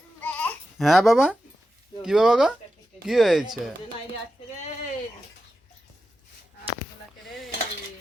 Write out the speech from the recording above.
হ্যাঁ বাবা, কি বাবা গো, কি হয়েছে?